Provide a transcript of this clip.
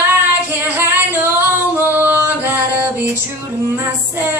I can't hide no more. Gotta be true to myself.